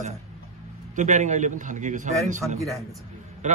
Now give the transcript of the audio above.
त्यो ब्यारिङ अहिले पनि थन्किएको छ, ब्यारिङ थन्किरहेको छ। र।